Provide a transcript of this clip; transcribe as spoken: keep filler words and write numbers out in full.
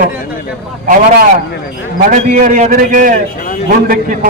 ಅವರ ಮಡದಿಯರ ಎದುರಿಗೆ ಗುಂಡಿಕ್ಕಿ.